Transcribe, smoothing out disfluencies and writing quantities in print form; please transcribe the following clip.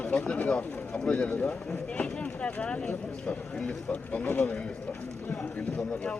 సొంత ఇల్లుగా అప్లై చేయలేదా? ఇస్తారు, ఇల్లు ఇస్తారు, తొందరలోనే ఇల్లు ఇస్తారు. ఇల్లు తొందరగా.